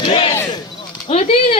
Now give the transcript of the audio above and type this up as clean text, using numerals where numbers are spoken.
11.